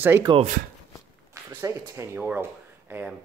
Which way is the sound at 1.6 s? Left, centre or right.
Right.